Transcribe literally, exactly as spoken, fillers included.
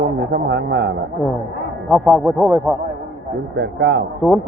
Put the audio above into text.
ผมมีสำหางมาล่ะ เออเอาฝากเบอร์โทรไว้พ่อ ศูนย์แปดเก้า ศูนย์